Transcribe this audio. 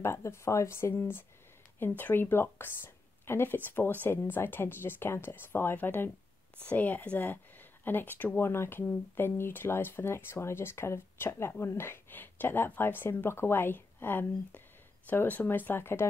About the 5 sins in 3 blocks, and if it's 4 sins, I tend to just count it as 5. I don't see it as an extra one I can then utilise for the next one. I just kind of chuck that one, chuck that 5 sin block away. So it's almost like I don't.